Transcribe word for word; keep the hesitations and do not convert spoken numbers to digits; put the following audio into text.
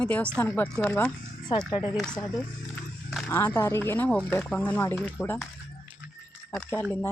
ದೇವಸ್ಥಾನಕ್ಕೆ ಬರ್ತೀವಲ್ವ ಸ್ಯಾಟರ್ಡೆ ದಿವಸ, ಅದು ಆ ದಾರಿಗೇ ಹೋಗಬೇಕು ಅಂಗನವಾಡಿಗೂ ಕೂಡ. ಅದಕ್ಕೆ ಅಲ್ಲಿಂದ.